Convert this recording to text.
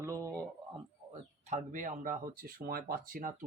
থাকবে, আমরা হচ্ছে সময় পাচ্ছি না।